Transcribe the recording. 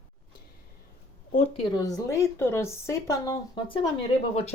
От і розлито, розсипано. Оце вам і риба в.